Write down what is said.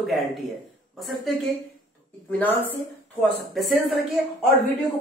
Guarantee है, बशर्ते कि इत्मीनान से थोड़ा सा पेशेंस रखिए और वीडियो को।